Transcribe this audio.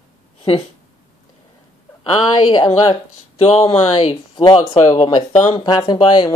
I am gonna do all my vlogs, sorry about my thumb passing by and.